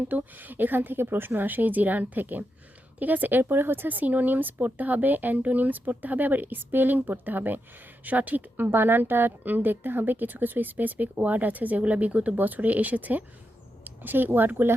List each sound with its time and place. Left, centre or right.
0.1 s a woman's voice: right